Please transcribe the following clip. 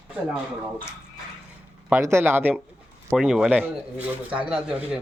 പഴുത്തെല്ലാം ആദ്യം പൊഴിഞ്ഞു പോകും അല്ലേ? ചാക്കിനകത്ത്.